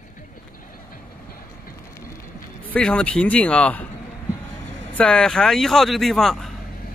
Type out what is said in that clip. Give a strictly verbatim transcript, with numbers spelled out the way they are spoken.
非常的平静啊，在海岸一号这个地方。